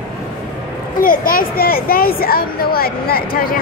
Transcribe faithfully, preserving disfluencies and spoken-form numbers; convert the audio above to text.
Look, there's the there's um the one that tells you.